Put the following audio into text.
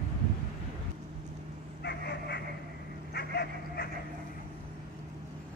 (no speech)